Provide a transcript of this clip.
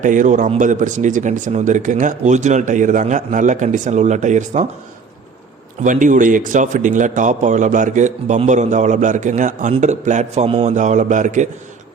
Tyre ஒரு 50% condition வந்து இருக்குங்க. ஒரிஜினல் டயர் தாங்க. நல்ல கண்டிஷனில் உள்ள டயர்ஸ் தான். வண்டியுடைய எக்ஸ்ட்ரா ஃபிட்டிங்கில் டாப் அவைலபிளாக இருக்குது. பம்பர் வந்து அவைலபிளாக இருக்குங்க. அண்டர் பிளாட்ஃபார்மும் வந்து அவைலபிளாக இருக்குது.